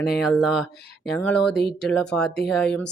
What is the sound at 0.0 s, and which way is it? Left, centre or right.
Speech, centre.